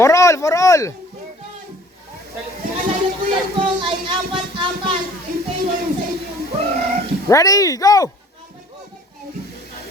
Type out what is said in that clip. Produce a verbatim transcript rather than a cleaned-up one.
For all, for all. Sa kasalukuyan po ay apat-apat in favor sa inyong Ready, go!